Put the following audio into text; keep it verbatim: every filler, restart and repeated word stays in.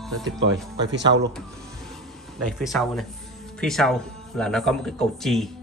Rất tuyệt vời. Quay phía sau luôn. Đây phía sau này, phía sau là nó có một cái cầu chì.